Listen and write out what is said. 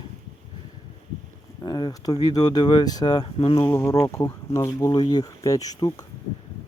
Хто відео дивився минулого року, у нас було їх 5 штук.